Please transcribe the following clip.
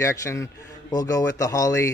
Injection. We'll go with the Holley.